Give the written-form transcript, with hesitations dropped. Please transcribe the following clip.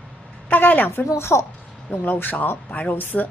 大概2分钟后，用漏勺把肉丝。